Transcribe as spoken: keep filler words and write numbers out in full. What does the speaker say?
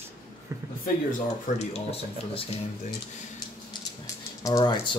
The figures are pretty awesome for this game. They. All right, so.